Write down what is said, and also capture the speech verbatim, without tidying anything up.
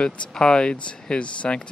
Hides his sanctity.